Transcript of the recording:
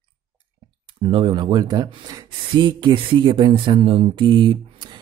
No veo una vuelta. Sí que sigue pensando en ti.